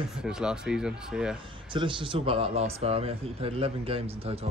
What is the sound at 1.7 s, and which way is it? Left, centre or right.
Speech, centre.